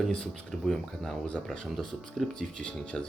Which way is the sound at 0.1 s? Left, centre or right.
Centre.